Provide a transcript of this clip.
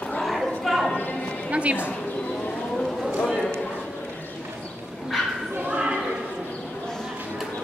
Come on, Sims.